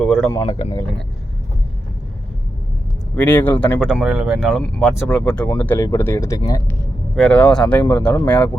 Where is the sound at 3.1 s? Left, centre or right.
Centre.